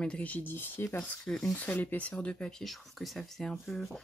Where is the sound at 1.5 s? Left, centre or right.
Left.